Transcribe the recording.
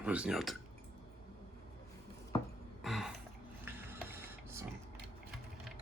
Зняти. Сам.